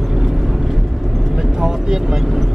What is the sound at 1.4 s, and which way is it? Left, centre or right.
Speech, right.